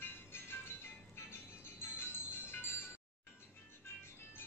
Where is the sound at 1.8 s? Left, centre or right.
Left.